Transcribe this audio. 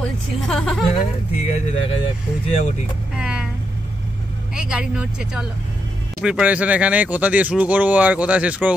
বলছিলাম। হ্যাঁ ঠিক আছে, দেখা যাক, পৌঁছে যাবো ঠিক। হ্যাঁ, এই গাড়ি নড়ছে, চলো। প্রিপারেশন এখানে কোথা দিয়ে শুরু করবো আর কোথায় শেষ করবো।